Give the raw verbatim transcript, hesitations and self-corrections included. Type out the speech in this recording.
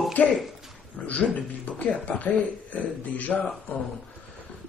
Le jeu de bilboquet apparaît déjà en